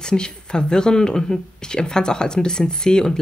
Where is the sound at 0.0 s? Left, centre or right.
Left.